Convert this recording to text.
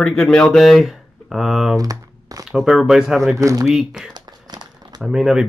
Pretty good mail day. Hope everybody's having a good week. I may not be